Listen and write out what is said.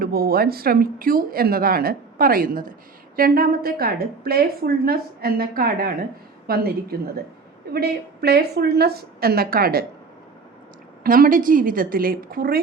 കൊണ്ടുപോകാൻ ശ്രമിക്കൂ എന്നതാണ് പറയുന്നത്. രണ്ടാമത്തെ കാർഡ് പ്ലേഫുൾനെസ് എന്ന കാർഡാണ് വന്നിരിക്കുന്നത്. ഇവിടെ പ്ലേഫുൾനെസ് എന്ന കാർഡ് നമ്മുടെ ജീവിതത്തിലെ കുറേ